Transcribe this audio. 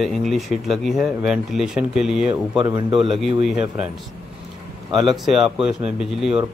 English sheet लगी है। Ventilation के लिए ऊपर विंडो लगी हुई है फ्रेंड्स। अलग से आपको इसमें बिजली और।